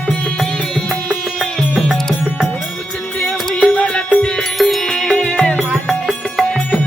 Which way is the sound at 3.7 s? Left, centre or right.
Left.